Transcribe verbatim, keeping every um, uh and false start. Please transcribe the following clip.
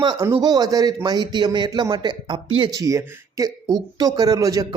અનુભવ આધારિત માહિતી અમે એટલા માટે આપીએ છીએ કે ઉગતો કરેલો જે.